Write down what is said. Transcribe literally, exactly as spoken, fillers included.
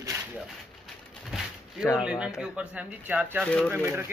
देखिए आप, pure linen के ऊपर सैम जी चार चार सौ रुपए मीटर।